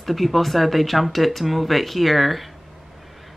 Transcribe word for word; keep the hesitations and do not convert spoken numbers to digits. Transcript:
The people said they jumped it to move it here.